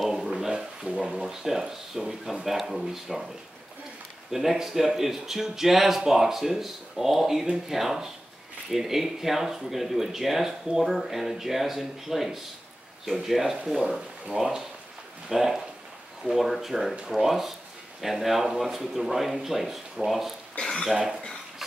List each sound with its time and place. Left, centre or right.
0.8 s speech: right
1.2 s speech: centre
4.3 s speech: centre
20.6 s speech: left
20.9 s speech: centre